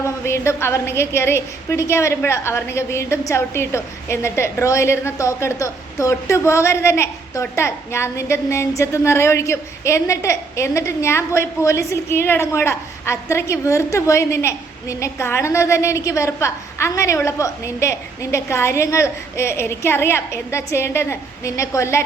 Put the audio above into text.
വീണ്ടും അവർണിക കയറി പിടിക്കാൻ വരുമ്പോൾ അവർണിക വീണ്ടും ചവിട്ടിയിട്ടു. എന്നിട്ട് ഡ്രോയിലിരുന്ന് തോക്കെടുത്തു. തൊട്ടു പോകരുതന്നെ, തൊട്ടാൽ ഞാൻ നിന്റെ നെഞ്ചത്ത് നിറയൊഴിക്കും. എന്നിട്ട് ഞാൻ പോയി പോലീസിൽ കീഴടങ്ങോടാ. അത്രയ്ക്ക് വെറുത്ത് പോയി നിന്നെ. നിന്നെ കാണുന്നത് തന്നെ എനിക്ക് വെറുപ്പാ. അങ്ങനെയുള്ളപ്പോൾ നിന്റെ കാര്യങ്ങൾ എനിക്കറിയാം എന്താ ചെയ്യേണ്ടതെന്ന്. നിന്നെ കൊല്ലാൻ.